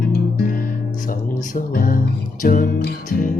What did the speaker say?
ส่องสว่างจนถึง